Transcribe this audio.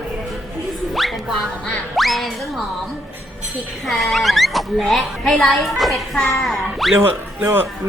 แตงกวาหอมมากแตงต้นหอมพริกค่ะ และไฮไลท์เป็ดค่ะ เร็วอะเร็วอะ